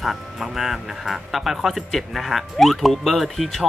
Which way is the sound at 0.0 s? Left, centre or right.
Centre.